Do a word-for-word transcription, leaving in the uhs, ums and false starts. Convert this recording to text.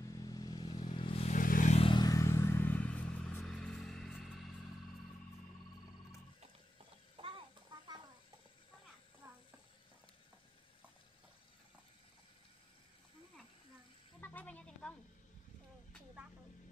Bác ơi, con xong rồi. Xong à? Vâng. Xong hết à? Vâng. Thế bác lấy bao nhiêu tiền công? Ừ, thì bác thôi.